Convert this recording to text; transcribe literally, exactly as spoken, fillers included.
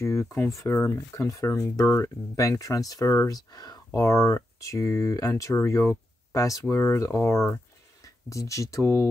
To confirm, confirm bank transfers, or to enter your password or digital.